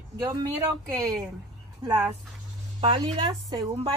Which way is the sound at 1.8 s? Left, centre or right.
Centre.